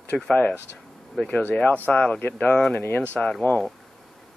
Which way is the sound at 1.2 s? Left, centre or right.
Left.